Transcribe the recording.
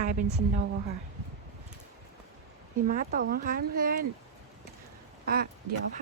ลายเป็น snow ค่ะ หิมะตกนะคะเพื่อนๆอ่ะเดี๋ยวพา